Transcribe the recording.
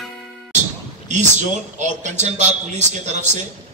East zone और Kanchanbagh police के तरफ से।